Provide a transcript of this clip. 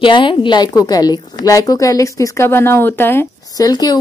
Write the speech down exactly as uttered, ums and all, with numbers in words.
क्या है? Glycocalyx. Glycocalyx किसका बना होता है? सेल के।